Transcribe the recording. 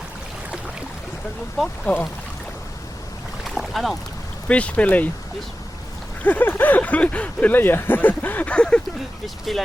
Lumpo? Oo. Ano? Fish fillet. Fish. Fillet ah. Fish fillet.